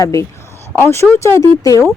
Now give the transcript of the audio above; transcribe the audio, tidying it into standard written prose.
যাবে। অশৌচাদিতেও।